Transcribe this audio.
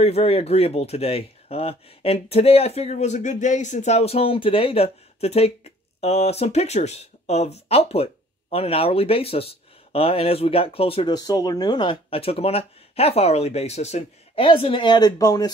Very, very agreeable today. And today I figured was a good day since I was home today to take some pictures of output on an hourly basis. And as we got closer to solar noon, I took them on a half hourly basis. And as an added bonus,